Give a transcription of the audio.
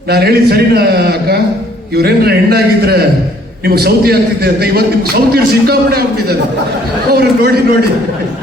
ನಾನು ಹೇಳಿದ್ ಸರಿನಾ ಅಕ್ಕ? ಇವ್ರೇನ್ರ ಹೆಣ್ಣಾಗಿದ್ರೆ ನಿಮಗೆ ಸೌತಿ ಆಗ್ತಿದ್ದೆ ಅಂತ. ಇವತ್ತು ನಿಮ್ಗೆ ಸೌತಿ ಸಿಕ್ಕಾಪಟ್ಟೆ ಆಗ್ಬಿಟ್ಟಿದ್ದಾರೆ ಅವ್ರು ನೋಡಿ ನೋಡಿ.